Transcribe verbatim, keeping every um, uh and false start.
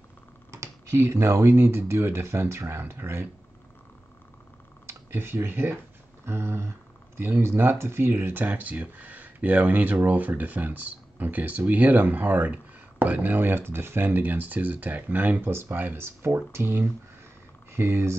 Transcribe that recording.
He, no, we need to do a defense round, right? If you're hit, uh, if the enemy's not defeated, it attacks you. Yeah, we need to roll for defense. Okay, so we hit him hard, but now we have to defend against his attack. nine plus five is fourteen. His